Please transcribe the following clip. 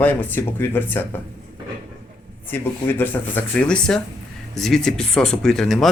Ці бокові дверцята. Ці бокові дверцята закрилися, звідси підсосу повітря нема.